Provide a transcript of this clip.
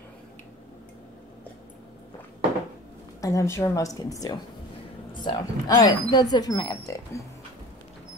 And I'm sure most kids do. So, alright, that's it for my update.